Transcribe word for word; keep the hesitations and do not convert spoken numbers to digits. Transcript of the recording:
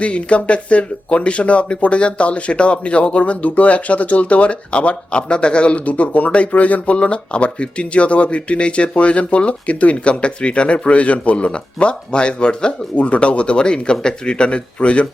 Income ট্যাক্সের কন্ডিশনেও আপনি পড়ে যান, তাহলে সেটাও আপনি জমা করবেন। দুটো একসাথে চলতে পারে। আবার আপনার দেখা গেল দুটোর কোনোটাই প্রয়োজন পড়লো না, আবার ফিফটিন জি অথবা ফিফটিন এইচ এর প্রয়োজন পড়লো, কিন্তু ইনকাম ট্যাক্স রিটার্নের প্রয়োজন পড়লো না, বা ভাইস ভার্সা উল্টোটাও হতে পারে, ইনকাম ট্যাক্স রিটার্নের প্রয়োজন।